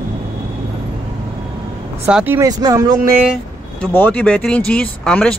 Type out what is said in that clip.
साथ ही में इसमें हम लोग ने जो बहुत ही बेहतरीन चीज़ आर्मरेस्ट।